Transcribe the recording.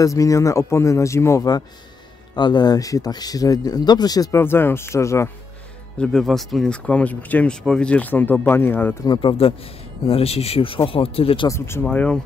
Zmienione opony na zimowe, ale się tak średnio... Dobrze się sprawdzają, szczerze, żeby was tu nie skłamać, bo chciałem już powiedzieć, że są do bani, ale tak naprawdę na razie się już hoho tyle czasu trzymają.